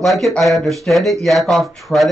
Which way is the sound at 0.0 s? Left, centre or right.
Centre.